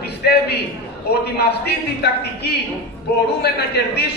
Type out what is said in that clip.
Πιστεύει ότι με αυτή τη τακτική μπορούμε να κερδίσουμε.